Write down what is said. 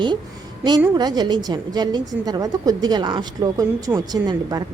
నేను కూడా జల్లించాను. జల్లించిన తర్వాత కొద్దిగా లాస్ట్లో కొంచెం వచ్చిందండి బరక.